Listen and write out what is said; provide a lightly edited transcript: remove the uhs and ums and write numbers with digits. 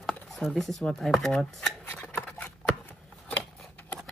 So this is what I bought.